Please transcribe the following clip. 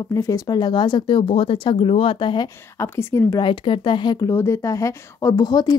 अपने फेस पर लगा सकते हो, बहुत अच्छा ग्लो आता है, आपकी स्किन ब्राइट करता है, ग्लो देता है और बहुत ही।